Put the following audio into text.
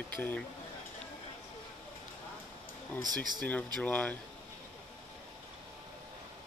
Came on 16th of July.